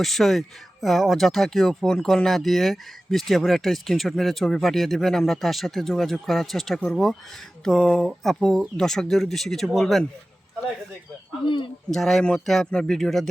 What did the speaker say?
অবশ্যই অযথা কেউ ফোন কল না দিয়ে বৃষ্টি আপুর একটা স্ক্রিনশট মেরে ছবি পাঠিয়ে দিবেন, আমরা তার সাথে যোগাযোগ করার চেষ্টা করব। তো আপু, দর্শকদের উদ্দেশ্যে কিছু বলবেন? যারা এই মুহূর্তে আপনার ভিডিওটা।